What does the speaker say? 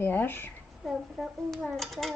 Wiesz? Dobra, uwaga.